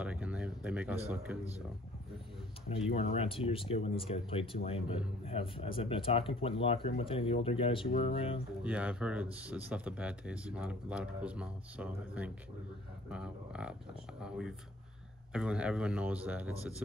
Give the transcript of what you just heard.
And they make us look good. So. I know you weren't around 2 years ago when these guys played Tulane, but has that been a talking point in the locker room with any of the older guys who were around? Yeah, I've heard it's left a bad taste in a lot of people's mouths. So I think everyone knows that it's